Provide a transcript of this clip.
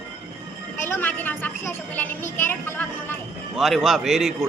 Hello, माझे नाव साक्षी अशोक आणि मी crate हलवा बनवला आहे. वा रे वा, व्हेरी गुड.